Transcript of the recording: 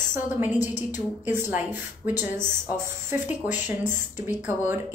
So the Mini GT2 is life, which is of 50 questions to be covered.